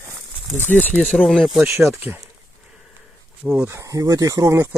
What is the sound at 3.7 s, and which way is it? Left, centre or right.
Speech, right.